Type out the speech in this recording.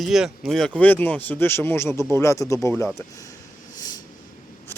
Є, ну, як видно, сюди ще можна додати, додати.